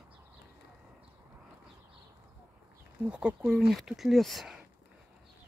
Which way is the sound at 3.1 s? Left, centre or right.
Centre.